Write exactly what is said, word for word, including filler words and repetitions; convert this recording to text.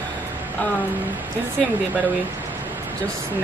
Um, it's the same day, by the way, just.